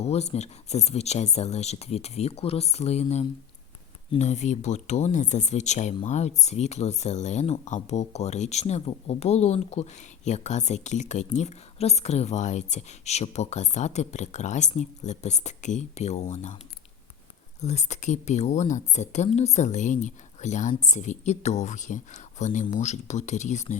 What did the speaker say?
Розмір зазвичай залежить від віку рослини. Нові бутони зазвичай мають світло-зелену або коричневу оболонку, яка за кілька днів розкривається, щоб показати прекрасні лепестки піона. Листки піона – це темно-зелені, глянцеві і довгі. Вони можуть бути різної.